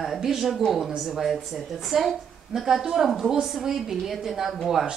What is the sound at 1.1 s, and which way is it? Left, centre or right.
A woman's voice, centre.